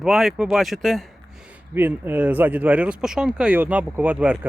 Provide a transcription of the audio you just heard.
Як ви бачите, він ззаді двері розпашонка і одна бокова дверка.